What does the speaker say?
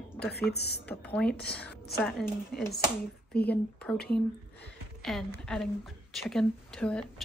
Defeats the point. Seitan is a vegan protein, and adding chicken to it.